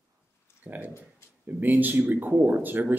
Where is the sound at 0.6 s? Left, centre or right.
Right.